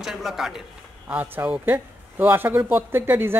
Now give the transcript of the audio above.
কাঠের। আচ্ছা, ওকে। তো আশা করি প্রত্যেকটা ডিজাইন।